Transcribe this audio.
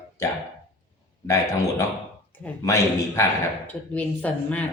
จะ ได้ทั้งหมดเนาะ ค่ะ ไม่มีพลาดนะครับ ชุดวินส่วนมาก